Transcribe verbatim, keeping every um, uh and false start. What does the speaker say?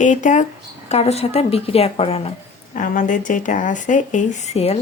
এটা কারোর সাথে বিক্রিয়া করে না। আমাদের যেটা আছে এই সিএল।